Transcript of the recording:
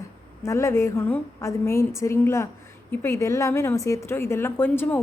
நல்லா வேகணும், அது மெயின், சரிங்களா? இப்போ இது எல்லாமே நம்ம சேர்த்துட்டோம். இதெல்லாம் கொஞ்சமாக.